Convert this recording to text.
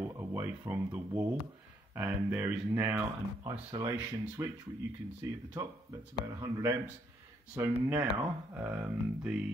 Away from the wall, and there is now an isolation switch, which you can see at the top. That's about 100 amps. So now the